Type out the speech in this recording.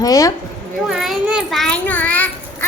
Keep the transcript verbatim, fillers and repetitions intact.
હે? તું આને ભાઈનો આ.